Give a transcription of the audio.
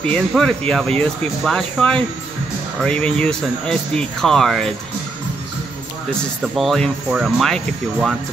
Input if you have a USB flash drive, or even use an SD card. This is the volume for a mic if you want to